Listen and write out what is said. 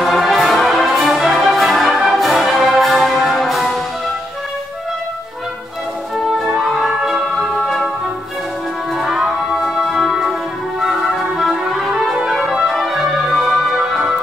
(no speech)